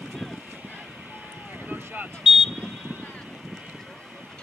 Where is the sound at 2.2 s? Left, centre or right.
Centre.